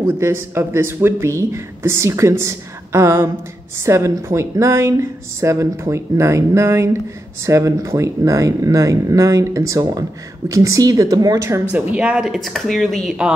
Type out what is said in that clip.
With this of this would be the sequence 7.9, 7.99, 7.999, and so on. We can see that the more terms that we add, it's clearly